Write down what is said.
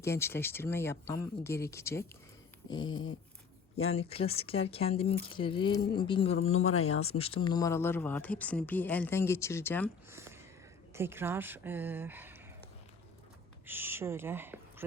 Gençleştirme yapmam gerekecek. Yani klasikler kendiminkilerin bilmiyorum, numara yazmıştım. Numaraları vardı. Hepsini bir elden geçireceğim. Tekrar şöyle.